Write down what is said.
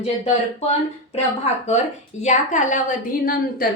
म्हणजे दर्पण, प्रभाकर या कालावधीनंतर.